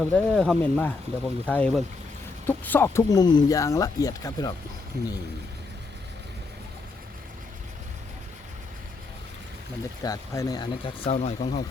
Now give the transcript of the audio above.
เด้อคอมเมนต์มาเดี๋ยวผมจะถ่ายให้เบิ่ง ทุกซอกทุกมุมอย่างละเอียดครับพี่น้องนี่ บรรยากาศภายในอาณาจักรสาวน้อยของเรา